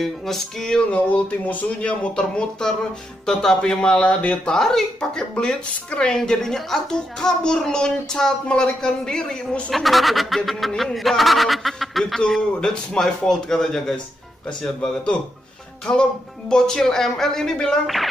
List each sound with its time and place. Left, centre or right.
0.0 s speech: centre
0.7 s speech: left
1.9 s a child's voice: centre
9.7 s a child's voice: centre